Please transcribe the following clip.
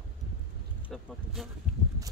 What the fuck is that?